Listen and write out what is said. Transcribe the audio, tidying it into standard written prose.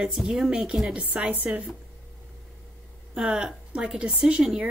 It's you making a decisive, like a decision.